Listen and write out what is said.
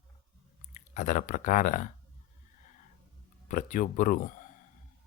ಅದರ ಪ್ರಕಾರ ಪ್ರತಿಯೊಬ್ಬರೂ.